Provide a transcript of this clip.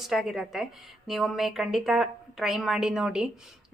ಆಗಿರತ್ತೆ. ನೀವೊಮ್ಮೆ ಖಂಡಿತ ಟ್ರೈ ಮಾಡಿ ನೋಡಿ.